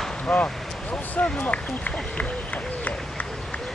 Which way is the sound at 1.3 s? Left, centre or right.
Left.